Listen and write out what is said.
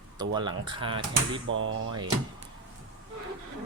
ตัวหลังคาแคลรี่บอย